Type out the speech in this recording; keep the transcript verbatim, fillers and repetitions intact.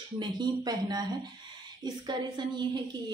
नहीं पहना है। इसका रीज़न ये है कि।